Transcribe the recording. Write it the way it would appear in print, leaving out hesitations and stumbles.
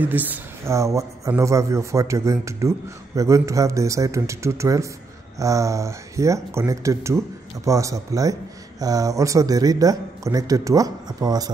This an overview of what you're going to do. We're going to have the Si2212 here connected to a power supply. Also the reader connected to a power supply.